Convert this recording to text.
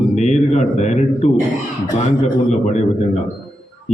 నేరుగా direct bank అకౌంట్లో పడే విధంగా.